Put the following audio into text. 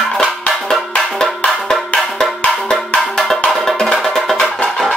(no speech)